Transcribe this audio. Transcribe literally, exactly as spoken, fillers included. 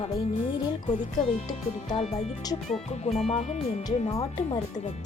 நீரில் கொதிக்க வைத்து குடித்தால் வயிற்றுப்போக்கு குணமாகும் என்று நாட்டு மருத்துவத்தில்.